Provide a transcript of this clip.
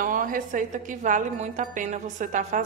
É uma receita que vale muito a pena você estar fazendo.